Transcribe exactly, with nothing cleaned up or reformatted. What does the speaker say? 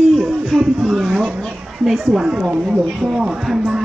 เข้าพิธีแล้วในส่วนของหลวงพ่อท่านได้